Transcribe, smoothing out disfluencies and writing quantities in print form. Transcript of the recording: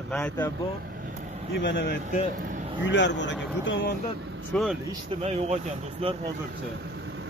Maktab bor. И mana bu yerda uylar bor ekan. Bu tomonda cho'l, hech nima yo'q ekan, do'stlar, hozircha.